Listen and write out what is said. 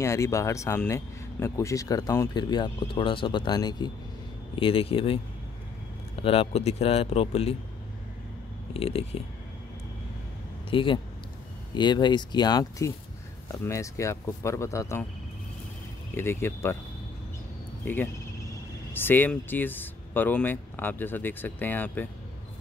आ रही बाहर सामने, मैं कोशिश करता हूँ फिर भी आपको थोड़ा सा बताने की। ये देखिए भाई, अगर आपको दिख रहा है प्रॉपरली, ये देखिए, ठीक है। ये भाई इसकी आँख थी। अब मैं इसके आपको पर बताता हूँ। ये देखिए पर, ठीक है, सेम चीज़ परों में आप जैसा देख सकते हैं यहाँ पे।